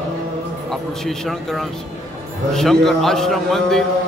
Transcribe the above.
આપણું શ્રી શંકર આશ્રમ મંદિર.